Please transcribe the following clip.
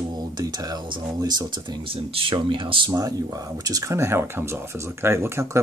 details and all these sorts of things and show me how smart you are, which is kind of how it comes off as, okay, look how clever.